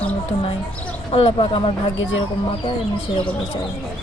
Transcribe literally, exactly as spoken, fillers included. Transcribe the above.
সামর্থ্য নাই। আল্লাহ পাক আমার ভাগ্যে যেরকম মাপে আমি সেরকমই চাই।